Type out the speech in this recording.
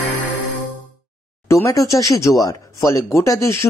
Tomato চাষে জোয়ার, ফলে গোটা দেশ।